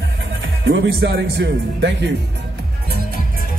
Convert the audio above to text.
We'll be starting soon. Thank you.